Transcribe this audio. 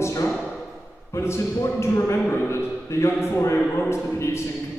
Orchestra, but it's important to remember that the young Fauré wrote the piece in